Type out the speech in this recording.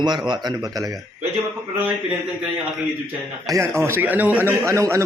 O ano ba talaga? Medyo mapaparo ngayon, pinalitan ko na yung aking YouTube channel na Ayan, oh, sige, anong